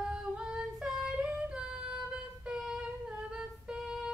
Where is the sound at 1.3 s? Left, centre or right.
Centre.